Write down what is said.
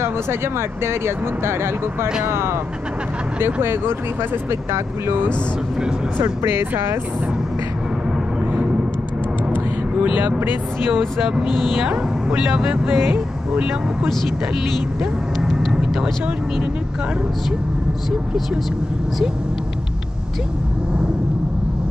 Vamos a llamar, deberías montar algo para de juegos, rifas, espectáculos, sorpresas. Sorpresas. Hola, preciosa mía. Hola, bebé. Hola, cosita linda. Ahorita vas a dormir en el carro. Sí, sí, preciosa. Sí, sí.